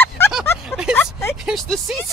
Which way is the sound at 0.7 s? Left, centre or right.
Centre.